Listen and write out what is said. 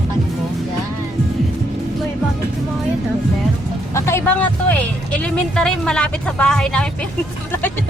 Ano ko? Yan. May bakit yung mga yan ah? Meron pa. Kakaiba nga to eh. Elementary, malapit sa bahay namin. Pero malayo.